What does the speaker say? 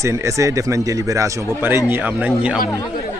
Seen essai def nañ délibération ba pare, ñii am nañ, ñii amuñu.